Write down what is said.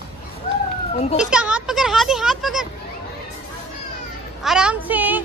उनको इसका हाथ पकड़, हाथ ही हाथ पकड़, आराम से।